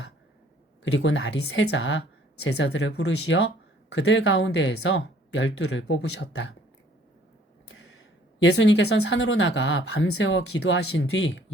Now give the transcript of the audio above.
그리고 날이 새자 제자들을 부르시어 그들 가운데에서 12를 뽑으셨다. 예수님께서는 산으로 나가 밤새워 기도하신 뒤.